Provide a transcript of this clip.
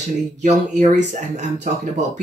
Young Aries, I'm talking about.